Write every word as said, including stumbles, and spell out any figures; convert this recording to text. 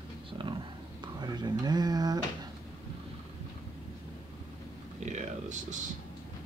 So put it in that. Yeah, this is.